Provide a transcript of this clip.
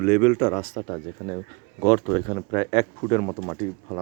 লেভেলটা রাস্তাটা যেখানে গর্ত, এখানে প্রায় 1 ফুটের মতো মাটি ফেলা।